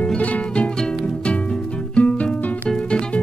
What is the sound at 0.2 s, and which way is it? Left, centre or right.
Music, left.